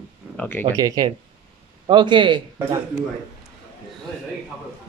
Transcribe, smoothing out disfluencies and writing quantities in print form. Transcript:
Okay, can. Okay, can. Okay.